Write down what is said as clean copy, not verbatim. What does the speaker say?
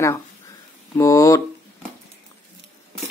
Nào. 1.